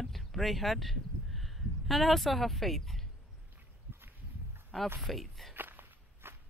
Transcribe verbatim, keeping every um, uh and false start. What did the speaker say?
Pray hard, and also have faith. Have faith.